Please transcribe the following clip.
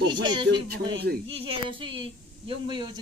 以前的水不会，以前的水又没有这。